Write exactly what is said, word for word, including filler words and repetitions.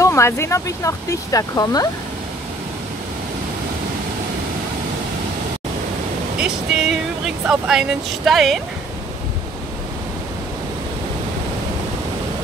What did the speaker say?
So, mal sehen, ob ich noch dichter komme. Ich stehe übrigens auf einen Stein.